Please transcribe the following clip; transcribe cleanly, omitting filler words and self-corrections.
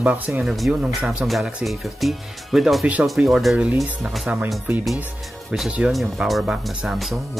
Unboxing and review ng Samsung Galaxy A50 with the official pre-order release na kasama yung freebies, which is yun, yung power bank na Samsung.